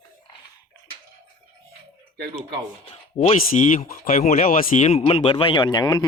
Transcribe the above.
จากลูกเก่า โอ้ย สี ข่อยฮู้แล้วว่าสีมันเบิดไวย้อนหยัง มัน